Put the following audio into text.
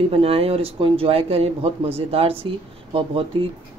बनाएं और इसको एंजॉय करें, बहुत मज़ेदार सी और बहुत ही।